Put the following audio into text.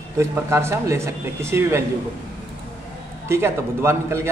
तो इस प्रकार से हम ले सकते हैं किसी भी वैल्यू को, ठीक है। तो बुधवार निकल गया।